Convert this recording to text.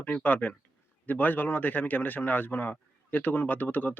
আপনি পারবেন। যে ভয়েস ভালো না দেখে আমি ক্যামেরার সামনে আসবো না, এর তো কোনো বাধ্যবাধকতা।